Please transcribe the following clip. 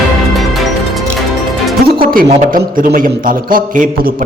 புதுக்கோட்டை மாவட்டம் திருமயம் தாலுகா கே.